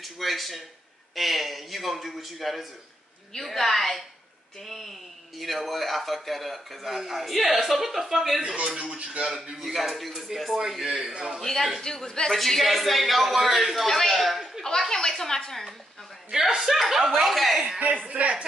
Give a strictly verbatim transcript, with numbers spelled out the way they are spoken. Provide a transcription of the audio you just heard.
Situation, and you gonna do what you gotta do. You got dang. You know what? I fucked that up because I, I Yeah, so what the fuck is it? You gonna do what you gotta do. You gotta do what's best for you. Yeah. You gotta do what's best. But you can't say no words on Wait. the. Oh, I can't wait till my turn. Okay. Girl, shut up. Okay. We got